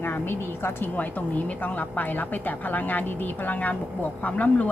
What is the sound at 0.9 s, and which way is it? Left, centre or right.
A woman's voice, left.